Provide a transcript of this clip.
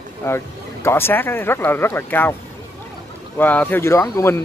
Cọ sát ấy rất là cao. Và theo dự đoán của mình.